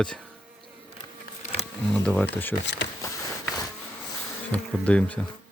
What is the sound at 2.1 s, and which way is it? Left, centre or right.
Speech, left.